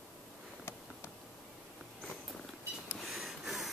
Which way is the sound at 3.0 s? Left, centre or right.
Centre.